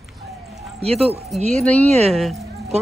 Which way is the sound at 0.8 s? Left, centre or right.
Right.